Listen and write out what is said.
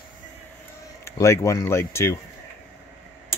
Leg 1 and leg 2.